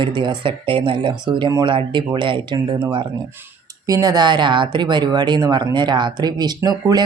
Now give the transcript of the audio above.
ഒരു ദിവസം ഇട്ടേന്നല്ലോ, സൂര്യമോൾ അടിപൊളിയായിട്ടുണ്ട് എന്ന് പറഞ്ഞു. പിന്നെ അതാ രാത്രി പരിപാടി എന്ന് പറഞ്ഞാൽ രാത്രി വിഷ്ണു കുളി.